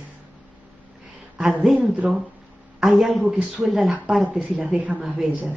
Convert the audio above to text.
Adentro hay algo que suelda las partes y las deja más bellas.